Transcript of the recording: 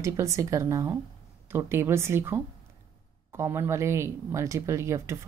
Multiple से करना हो तो टेबल्स लिखो, कॉमन वाले multiple you have to.